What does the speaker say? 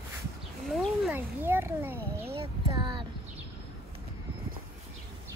Ну, наверное, это.